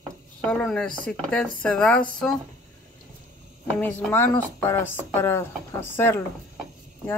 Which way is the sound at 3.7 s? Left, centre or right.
Centre.